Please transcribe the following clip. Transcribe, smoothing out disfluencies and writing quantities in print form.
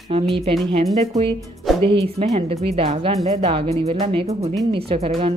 මී පැණි හැන්දකුයි දෙහි ඉස්ම හැන්දකුයි දාගන්න. දාගෙන ඉවරලා මේක හොඳින් මිශ්‍ර කරගන්න.